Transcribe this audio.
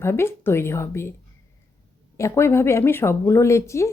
ভাবে তৈরি হবে। একইভাবে আমি সবগুলো লেচি।